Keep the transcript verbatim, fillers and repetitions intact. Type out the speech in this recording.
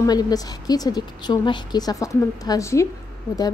البنات حكيت هذيك الثومه، حكيتها فوق من الطاجين ودابا.